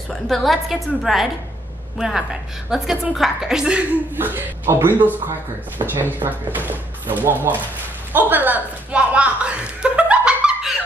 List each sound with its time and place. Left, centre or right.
0.1 s a woman's voice: centre
4.1 s speech: right
8.1 s chuckle: right; by 10.8 s centre